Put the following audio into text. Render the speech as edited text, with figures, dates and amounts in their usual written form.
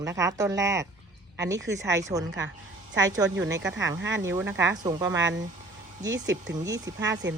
นะคะ ต้นแรก อันนี้คือชายชนค่ะ ชายชนอยู่ในกระถาง 5 นิ้วนะคะ สูงประมาณ 20-25 เซน